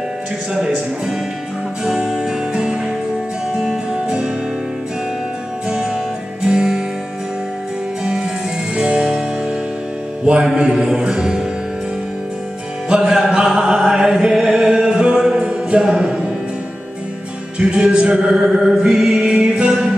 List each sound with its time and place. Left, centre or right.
1.9 s music: centre
5.7 s music: centre
8.0 s music: centre
10.2 s mantra: centre
12.8 s music: centre
17.6 s music: centre
18.3 s mantra: centre
19.5 s music: right